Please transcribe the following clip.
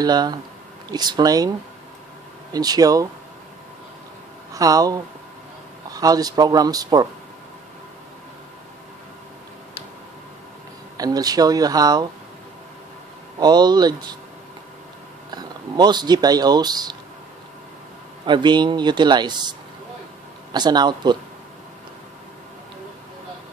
Explain and show how these programs work, and will show you how most GPIOs are being utilized as an output.